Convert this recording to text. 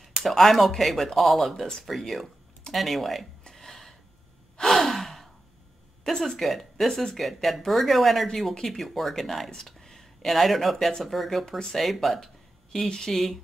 So I'm okay with all of this for you. Anyway, this is good. This is good. That Virgo energy will keep you organized. And I don't know if that's a Virgo per se, but he, she,